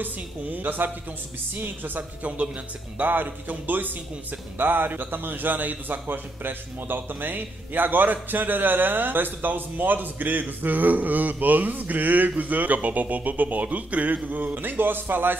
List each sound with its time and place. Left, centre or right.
0.0 s a man's voice: right
2.2 s speech: right
3.0 s a man's voice: right